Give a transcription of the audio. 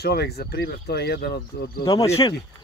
Čovjek za primjer, to je jedan od Domaćin. Rijetkih.